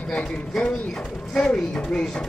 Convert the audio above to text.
Made in very, very reasonable.